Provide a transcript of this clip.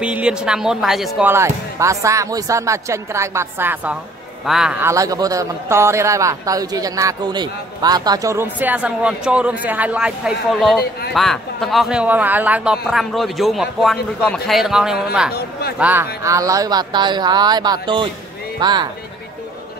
2លានឆ្នាំមុនប្រហែលជាស្គាល់ហើយបាទសាកមួយសិនបាទចេញក្រៅបាត់សាកសោះបាទឥឡូវក៏ពុំតែបន្តទៀតហើយបាទទៅជាយ៉ាងណាគូនេះបាទតោះចូលរួម share សិនបងចូលរួម share ឲ្យ like page follow បាទទាំងអស់គ្នាបងឲ្យឡើងដល់500 view 1000ឬក៏ 1K ទាំងអស់គ្នាបងបាទបាទឥឡូវបាទទៅហើយបាទទូចបាទ។